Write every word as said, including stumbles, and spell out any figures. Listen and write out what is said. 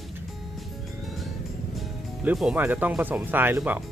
หรือผมอาจจะต้องผสมทรายหรือเปล่า